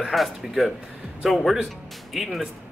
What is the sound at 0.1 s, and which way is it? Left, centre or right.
Speech, centre.